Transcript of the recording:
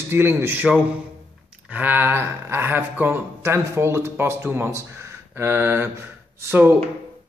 Stealing the show. I have gone tenfold the past 2 months. So.